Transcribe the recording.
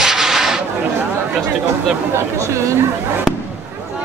Das steht auch in seinem Buch. Dankeschön.